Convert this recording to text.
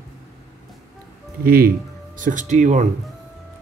E 61.